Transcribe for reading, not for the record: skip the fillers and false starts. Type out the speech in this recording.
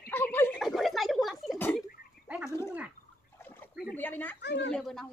गलांसिगोन।